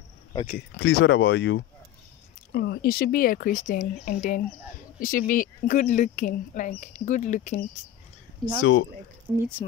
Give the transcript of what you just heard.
Okay. Please, what about you? Oh, you should be a Christian and then you should be good looking, like good looking. You have to like meet.